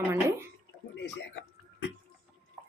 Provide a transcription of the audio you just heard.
అండి. వేసాక.